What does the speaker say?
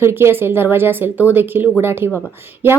खिडकी असेल, दरवाजा असेल तो देखील उघडा ठेवावा. या.